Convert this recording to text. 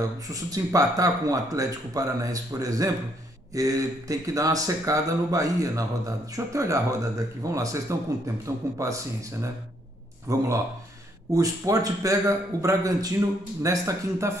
Se o Santos empatar com o Atlético Paranaense, por exemplo, ele tem que dar uma secada no Bahia na rodada. Deixa eu até olhar a rodada aqui. Vamos lá, vocês estão com tempo, estão com paciência, né? Vamos lá. O Sport pega o Bragantino nesta quinta-feira.